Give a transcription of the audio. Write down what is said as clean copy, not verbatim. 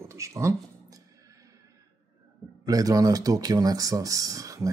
Módusban. Blade Runner Tokyo Nexus.